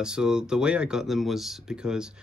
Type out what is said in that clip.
So the way I got them was because